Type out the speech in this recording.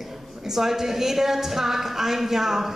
Sollte jeder Tag ein Jahr.